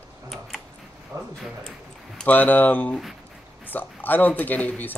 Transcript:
Uh-huh. I wasn't sure how to But, so I don't think any of these